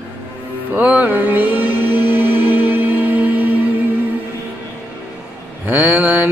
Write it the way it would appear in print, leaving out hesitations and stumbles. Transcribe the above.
For me. Have I